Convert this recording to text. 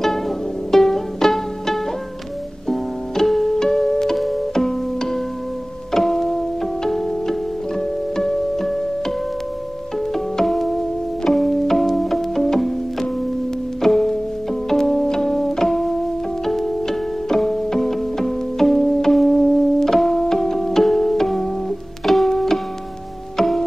(no speech)